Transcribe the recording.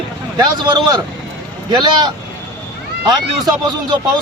त्याचबरोबर गेल्या 8 दिवसापासून जो पाऊस